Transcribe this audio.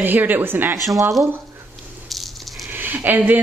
Adhered it with an action wobble. And then